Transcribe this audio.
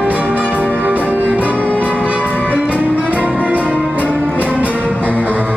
(no speech)